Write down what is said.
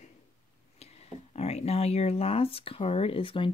All right, now your last card is going